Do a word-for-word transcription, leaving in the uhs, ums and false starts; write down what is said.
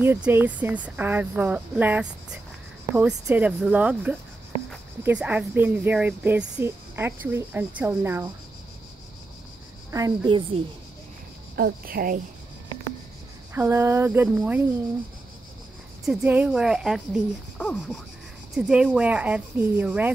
Few days since I've uh, last posted a vlog because I've been very busy. Actually, until now, I'm busy. Okay. Hello, good morning. Today we're at the, oh, today we're at the